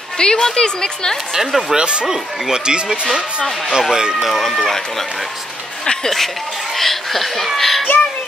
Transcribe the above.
Do you want these mixed nuts? And the rare fruit. You want these mixed nuts? Oh my God. Oh wait, no, I'm black. I'm not mixed.